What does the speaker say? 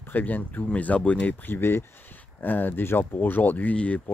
Préviens tous mes abonnés privés déjà pour aujourd'hui et pour